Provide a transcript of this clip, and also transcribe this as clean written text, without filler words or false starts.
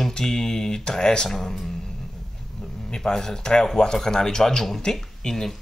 Aggiunti tre, mi pare tre o quattro canali già aggiunti in